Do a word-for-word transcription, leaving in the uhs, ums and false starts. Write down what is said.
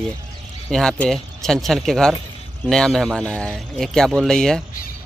यहाँ पे छन छन के घर नया मेहमान आया है। ये क्या बोल रही है?